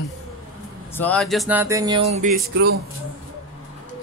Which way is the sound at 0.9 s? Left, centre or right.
Centre.